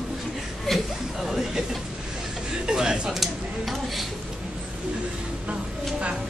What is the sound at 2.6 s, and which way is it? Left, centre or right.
Speech, centre.